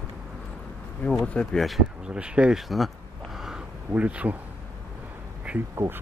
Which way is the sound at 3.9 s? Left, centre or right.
Centre.